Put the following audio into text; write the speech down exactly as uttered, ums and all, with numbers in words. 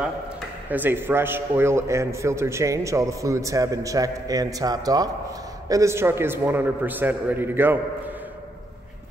Has a fresh oil and filter change. All the fluids have been checked and topped off, and this truck is one hundred percent ready to go.